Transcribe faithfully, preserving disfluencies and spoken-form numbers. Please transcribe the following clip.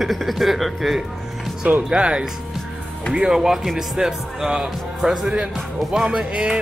Okay, so guys, we are walking the steps. Uh, President Obama and